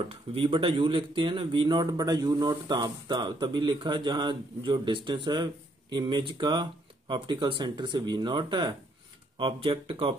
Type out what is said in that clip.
V बटा you लिखते हैं ना, we not बटा you not तभी लिखा जहां जो डिस्टेंस है इमेज का ऑप्टिकल सेंटर से we not है, ऑब्जेक्ट का।